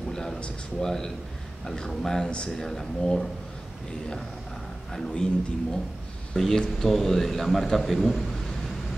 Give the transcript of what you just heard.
Vinculada a lo sexual, al romance, al amor, a lo íntimo. El proyecto de la marca Perú.